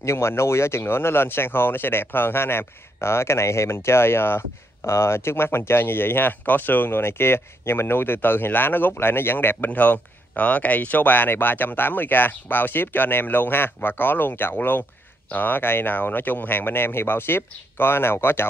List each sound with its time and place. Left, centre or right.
0.0 s speech: left
9.7 s speech: left